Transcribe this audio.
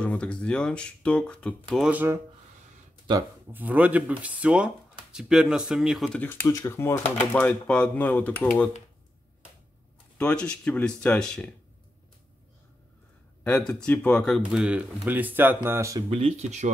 Мы так сделаем чуток, тут тоже. Так, вроде бы все. Теперь на самих вот этих штучках можно добавить по одной вот такой вот точечки блестящие. Это типа как бы блестят наши блики черные.